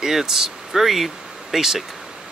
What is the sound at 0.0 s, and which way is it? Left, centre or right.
Speech, centre.